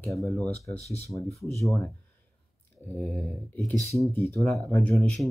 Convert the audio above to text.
Che ebbe allora scarsissima diffusione e che si intitola Ragione.